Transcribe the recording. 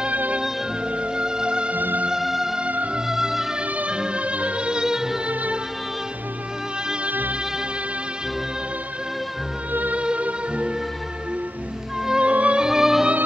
(no speech)